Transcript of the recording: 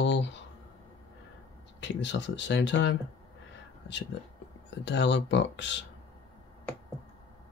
Kick this off at the same time. Actually, the dialog box.